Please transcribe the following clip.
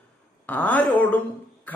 ആരോടും.